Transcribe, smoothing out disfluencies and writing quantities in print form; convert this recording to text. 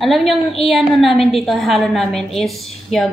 Alam niyo, ang iano namin dito, halo namin is yogurt.